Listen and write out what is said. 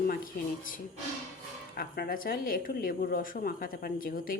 মাখিয়ে নিচ্ছি। আপনারা চাইলে একটু লেবুর রসও মাখাতে পারেন, যেহেতু এই